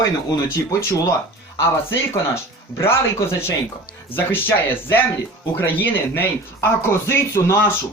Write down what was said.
Уночі почула. А Василько наш, бравий козаченько, захищає землі України неньку, а козицю нашу.